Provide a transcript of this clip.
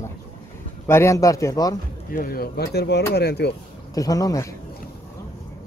Variant barter bormi? Yo'q. Barter bor, variant yo'q. Telefon nomer.